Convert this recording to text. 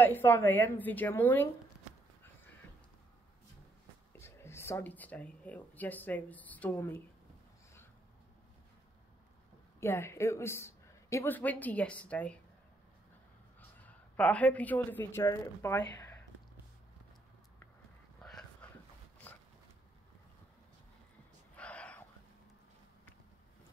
35 AM video morning. It's sunny today. Yesterday was stormy. Yeah, it was windy yesterday. But I hope you enjoyed the video. Bye.